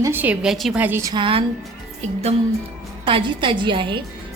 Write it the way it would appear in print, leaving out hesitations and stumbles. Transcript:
ना शेवग्याची भाजी छान एकदम ताजी ताजी आहे.